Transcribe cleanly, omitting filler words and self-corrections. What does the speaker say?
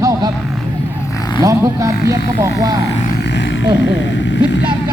เข้าครับ รองผู้การเพียรก็บอกว่า โอ้โหฟิตร่างกาย